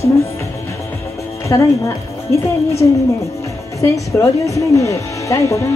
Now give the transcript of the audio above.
ます。ただいま2022年選手プロデュースメニュー第5弾。